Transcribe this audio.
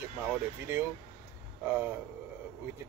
Check my other video. Whitney.